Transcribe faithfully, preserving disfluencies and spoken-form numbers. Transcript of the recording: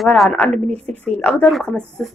عبارة عن قرن من الفلفل الأخضر وخمس فصوص.